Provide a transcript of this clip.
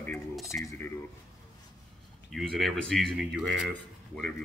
Then we'll season it up. Use whatever seasoning you have, whatever you